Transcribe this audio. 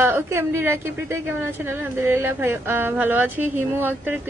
ওকে, MD Rakib প্রীতি কেমন আছেন? আলহামদুলিল্লাহ ভাই, ভালো আছি। হিমু আক্তার।